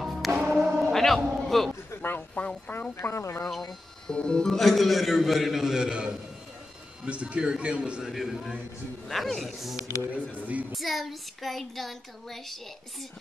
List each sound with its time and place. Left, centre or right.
0.0 s music: centre
0.3 s music: centre
0.6 s a sound: centre
0.8 s a sound: centre
1.5 s a man's voice: centre
2.0 s speech: left
4.1 s a man's voice: centre
8.0 s a man's voice: centre